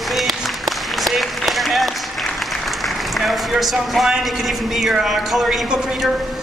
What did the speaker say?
Movies, music, internet. You know, if you're so inclined, it could even be your color ebook reader.